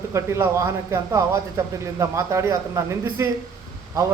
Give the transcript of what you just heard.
ಕಟ್ಟಿಲ್ಲ ವಾಹನಕ್ಕೆ ಅಂತ ಅವಾಚ್ಯ ಶಬ್ದಗಳಿಂದ ಮಾತಾಡಿ ಆತನ ನಿಂದಿಸಿ. ಅವರ.